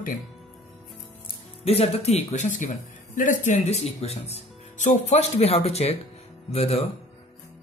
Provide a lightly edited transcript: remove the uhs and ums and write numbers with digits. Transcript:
10. These are the three equations given. Let us change these equations. So first we have to check whether